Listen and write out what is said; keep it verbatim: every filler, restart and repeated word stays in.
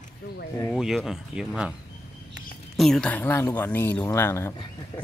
โอ้เยอะอะเยอะมาก นี่ดูถ่ายข้างล่างดูก่อนนี่ดูข้างล่างนะครับ